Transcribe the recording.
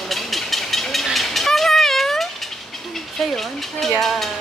Siya yun? Yeah.